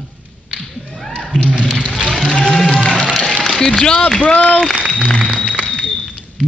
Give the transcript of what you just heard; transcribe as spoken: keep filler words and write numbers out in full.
Good job, bro.